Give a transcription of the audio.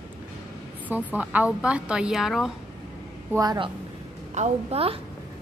Four for Aubah Tayyarah Waraq. Aubah.